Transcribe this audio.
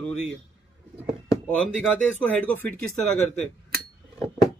ज़रूरी है। और हम दिखाते हैं इसको हेड को फिट किस तरह करते हैं।